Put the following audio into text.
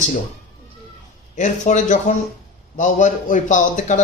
ছিল। এরপরে যখন বাবু ভাইয়ের ওই পা অর্ধেক কাটা।